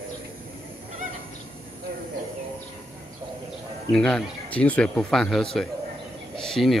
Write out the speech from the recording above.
你看，井水不犯河水，犀牛。